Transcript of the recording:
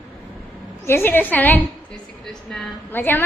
જય શ્રી કૃષ્ણ બેન. જય શ્રી કૃષ્ણ. મજામાં?